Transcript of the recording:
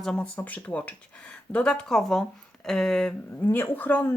Mocno przytłoczyć. Dodatkowo nieuchronny